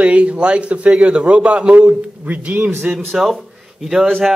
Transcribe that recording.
Like the figure, the robot mode redeems himself. He does have